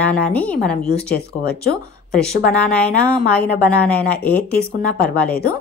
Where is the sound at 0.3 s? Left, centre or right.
Centre.